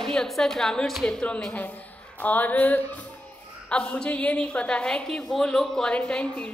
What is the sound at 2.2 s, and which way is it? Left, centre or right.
Speech, left.